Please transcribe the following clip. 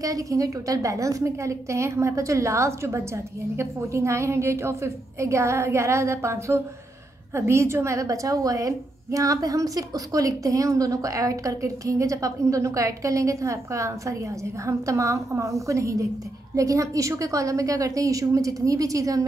क्या लिखेंगे, total balance में क्या लिखते हैं, हमारे पास जो लास्ट जो बच जाती है यानी कि 4900 और 11,520 जो हमारे पास बचा हुआ है, यहाँ पे हम सिर्फ उसको लिखते हैं, उन दोनों को ऐड करके लिखेंगे। जब आप इन दोनों को ऐड कर लेंगे तो आपका आंसर ये आ जाएगा। हम तमाम अमाउंट को नहीं देखते, लेकिन हम इशू के कॉलम में क्या करते हैं, इशू में जितनी भी चीज़ें उनमें।